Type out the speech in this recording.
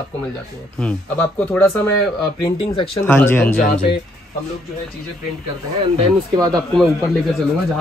आपको मिल जाती हैं। अब आपको थोड़ा सा मैं प्रिंटिंग सेक्शन दिखा देता हूँ जहाँ पे हम लोग जो है चीजें प्रिंट करते हैं, एंड then उसके बाद आपको मैं ऊपर लेकर चलूंगा जहाँ।